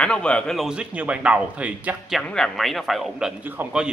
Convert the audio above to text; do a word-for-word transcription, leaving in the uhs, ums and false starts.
Nó về cái logic như ban đầu thì chắc chắn rằng máy nó phải ổn định chứ không có gì.